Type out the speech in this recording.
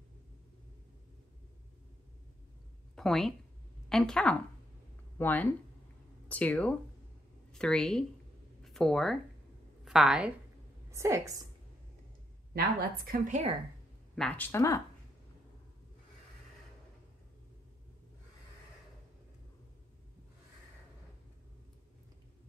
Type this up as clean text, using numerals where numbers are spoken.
Point and count. 1, 2, 3, 4, 5, 6. Now let's compare. Match them up.